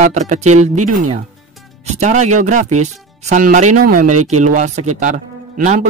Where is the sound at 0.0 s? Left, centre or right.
Right.